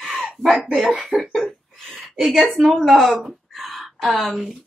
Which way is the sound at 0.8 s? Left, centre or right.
Right.